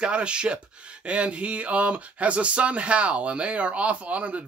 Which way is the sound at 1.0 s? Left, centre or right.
Right.